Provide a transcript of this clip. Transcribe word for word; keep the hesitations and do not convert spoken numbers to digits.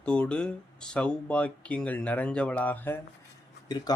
தோடு சௌபாக்கியங்கள் நிறைஞ்சவளாக இருக்காங்க.